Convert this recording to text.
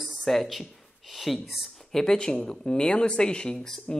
7x. Repetindo, menos 6x